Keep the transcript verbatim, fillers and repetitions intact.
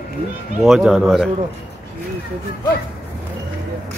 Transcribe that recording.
बहुत जानवर है।